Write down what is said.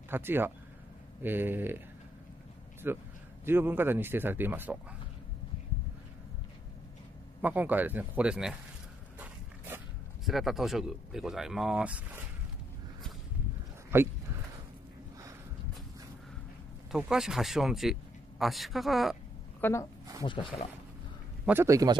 立屋、ちょっと重要文化財に指定されていますと。まあ、今回はですね、ここですね。世良田東照宮でございます。はい。徳川氏発祥の地、足利かな、もしかしたら。まあ、ちょっと行きましょう。